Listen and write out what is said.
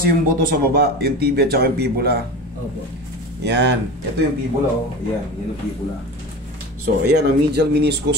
Yung buto sa baba, yung tibia at saka yung fibula. Opo. Yan. Ito yung fibula, oh. Yan, yan ang fibula. So, ayan, ang medial meniscus.